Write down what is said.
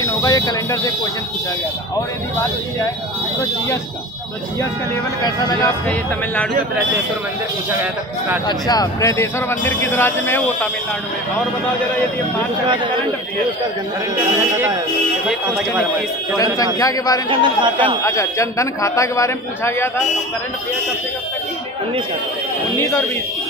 होगा, ये कैलेंडर से क्वेश्चन पूछा गया था। और यदि बात की जाए तो जीएस का, तो जीएस का लेवल कैसा लगा आपको? ये तमिलनाडु का बृहदेश्वर मंदिर पूछा गया था किस राज्य में? अच्छा, बृहदेश्वर मंदिर किस राज्य में है? वो तमिलनाडु में। और बताओ जरा, यदि बात करें करंट अफेयर, जनसंख्या के बारे में, अच्छा जनधन खाता के बारे में पूछा गया था। करंट अफेयर कब से कब तक? 19 और 20।